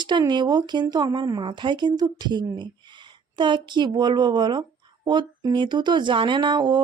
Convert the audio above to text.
নেব, কিন্তু আমার মাথায় কিন্তু ঠিক নেই। তা কি বলবো বলো? ও মিতু তো জানে না ও।